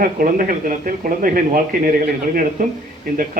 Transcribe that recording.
குழந்தைகள் தினத்தில் குழந்தைகளின் வாழ்க்கை நெறிகளை வழிநடத்தும் இந்த.